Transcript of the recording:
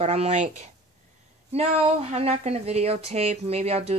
But I'm like, no, I'm not going to videotape. Maybe I'll do